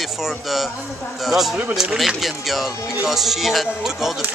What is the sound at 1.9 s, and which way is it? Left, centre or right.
Speech, centre.